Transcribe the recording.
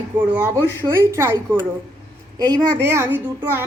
করো, অবশ্যই ট্রাই করো। এইভাবে আমি দুটো আম।